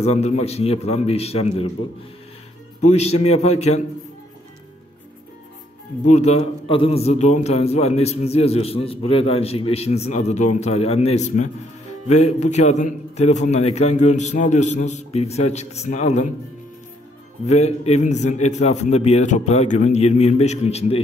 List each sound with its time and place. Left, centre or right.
0.0 s a man's voice: left
2.8 s a man's voice: left
6.0 s a man's voice: left
17.5 s a man's voice: left